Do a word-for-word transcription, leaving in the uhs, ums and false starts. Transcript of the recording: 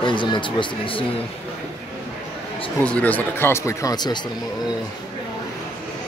Things I'm interested in seeing. Supposedly there's like a cosplay contest that I'm gonna uh,